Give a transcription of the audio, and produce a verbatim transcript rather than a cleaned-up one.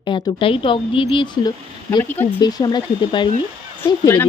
এতটাই টক দিয়ে দিয়েছিল যে খুব বেশি আমরা খেতে পারিনি, তাই ফেলে।